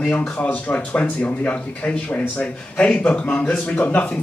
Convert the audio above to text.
Neon cars drive 20 on the ugly Cageway and say, hey, bookmongers, we've got nothing.